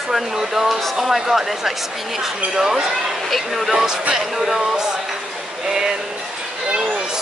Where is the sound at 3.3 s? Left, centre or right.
Centre.